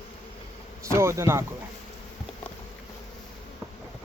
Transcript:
Все одинакове.